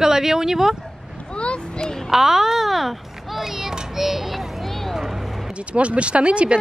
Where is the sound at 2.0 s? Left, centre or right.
Centre.